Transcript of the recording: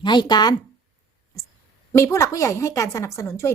ให้การ มีผู้หลักผู้ใหญ่ให้การสนับสนุนช่วย